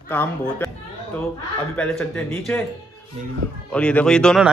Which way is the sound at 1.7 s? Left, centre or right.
Centre.